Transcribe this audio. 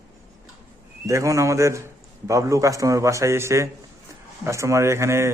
দেখুন আমাদের বাবলু কাস্টমার বাসায় এসে কাস্টমার এখানে।